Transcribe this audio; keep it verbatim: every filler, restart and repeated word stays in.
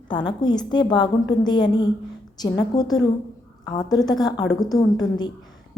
తనకు ఇస్తే బాగుంటుంది అని చిన్న కూతురు ఆతృతగా అడుగుతూ ఉంటుంది.